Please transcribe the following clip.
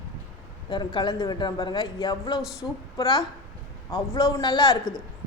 வேறு கலந்து விடுறேன் பாருங்கள், எவ்வளோ சூப்பராக அவ்வளோ நல்லா இருக்குது.